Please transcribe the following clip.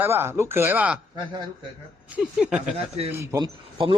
ช่ป่ะ ลูกเขยป่ะ ใช่ใช่ลูกเขยครับ เป็นอาชิม ผม